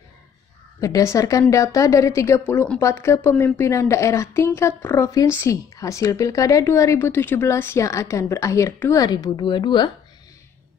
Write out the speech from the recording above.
Berdasarkan data dari 34 kepemimpinan daerah tingkat provinsi, hasil Pilkada 2017 yang akan berakhir 2022,